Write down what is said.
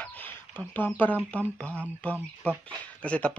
Pam pam param pam pam pam pam. Kasi tapos.